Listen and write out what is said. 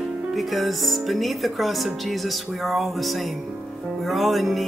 Because beneath the cross of Jesus, we are all the same. We are all in need.